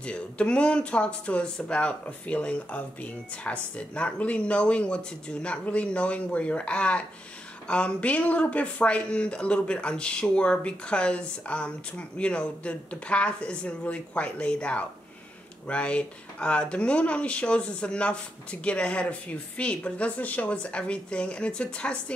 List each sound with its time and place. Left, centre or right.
0.0 s speech: centre